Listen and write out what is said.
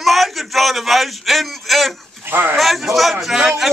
Mind control device in Rise of Sunshine.